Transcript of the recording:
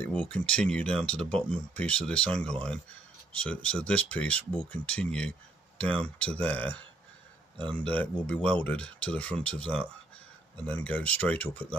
It will continue down to the bottom piece of this angle iron. So this piece will continue down to there, and it will be welded to the front of that and then go straight up at that.